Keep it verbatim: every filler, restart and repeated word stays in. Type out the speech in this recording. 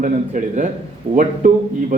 ಅಂತ ಹೇಳಿದ್ರೆ ಒಟ್ಟು ಈ.